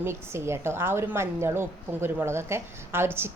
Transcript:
Mix ചെയ്യുക കേട്ടോ. ആ ഒരു മഞ്ഞളും ഉപ്പും കുരുമുളകൊക്കെ ആ ഒരു